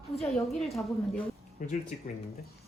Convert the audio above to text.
우주야, 여기를 잡으면 돼. 여기. 우주를 찍고 있는데?